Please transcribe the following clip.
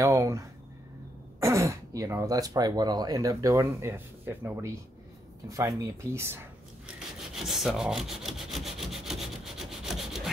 Own. You know, that's probably what I'll end up doing if nobody can find me a piece. So.